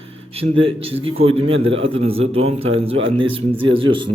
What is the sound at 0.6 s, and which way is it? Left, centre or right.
A man's voice, right.